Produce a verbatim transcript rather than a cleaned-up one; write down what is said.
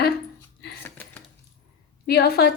Wheel of